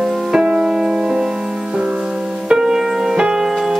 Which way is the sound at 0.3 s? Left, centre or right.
Centre.